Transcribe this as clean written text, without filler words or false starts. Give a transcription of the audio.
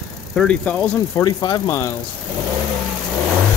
30,045 miles.